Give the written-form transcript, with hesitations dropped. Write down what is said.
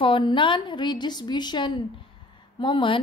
For non-redistribution moment,